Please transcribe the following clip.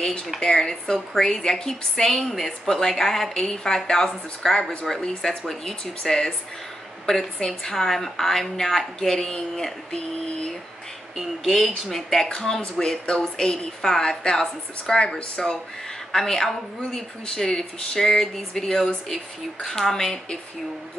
Engagement there, and it's so crazy. I keep saying this, but like I have 85,000 subscribers, or at least that's what YouTube says, but at the same time I'm not getting the engagement that comes with those 85,000 subscribers. So I mean, I would really appreciate it if you shared these videos, if you comment, if you